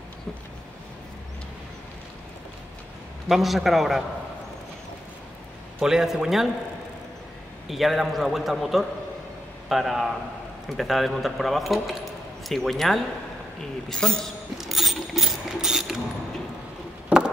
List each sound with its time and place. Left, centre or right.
3.3 s a man's voice: centre
5.8 s a man's voice: centre
7.6 s a man's voice: centre
14.6 s mechanisms: centre
17.1 s a sound: centre